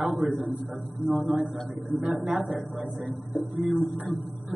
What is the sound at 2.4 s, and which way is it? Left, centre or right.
Speech, right.